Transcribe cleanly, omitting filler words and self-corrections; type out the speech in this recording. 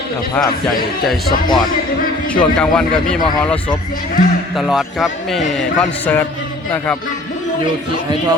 เจ้าภาพใหญ่ใจสปอร์ต ช่วงกลางวันก็มีมหรสพ ตลอดครับมีคอนเสิร์ตนะครับ อยู่ที่ไหทอง